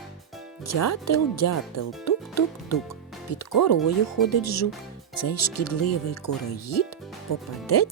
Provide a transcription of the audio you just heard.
Дятел, дятел, тук-тук-тук, під корою ходить жук. Цей шкідливий короїд попадеться.